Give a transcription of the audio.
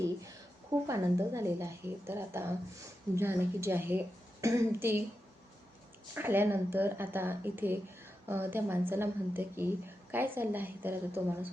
खूप आनंद झालेला आहे. तर आता जानकी जी आहे ती आल्यानंतर आता इथे त्या माणसाला म्हणते की काय चाललं आहे? तर आता तो माणूस.